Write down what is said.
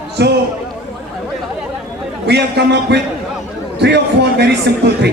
So we have come up with 3 or 4 very simple things.